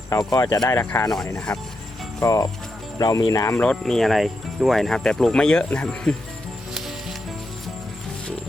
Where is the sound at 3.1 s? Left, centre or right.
Left.